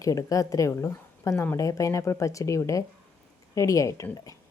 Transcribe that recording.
എടുക്കുക, അത്രയേ ഉള്ളൂ. അപ്പം നമ്മുടെ പൈനാപ്പിൾ പച്ചടി ഇവിടെ റെഡിയായിട്ടുണ്ട്.